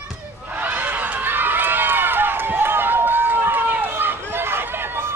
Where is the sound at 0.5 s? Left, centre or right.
Right.